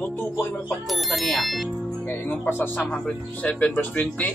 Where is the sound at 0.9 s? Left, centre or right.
Centre.